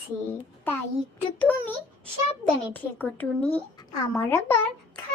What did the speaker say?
তাই একটু তুমি সাবধানে থেকো টুনি, আমার আবার।